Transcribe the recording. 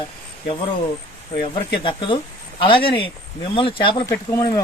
ఎవరికి దక్కదు. అలాగని మిమ్మల్ని చేపలు పెట్టుకోమని మేము.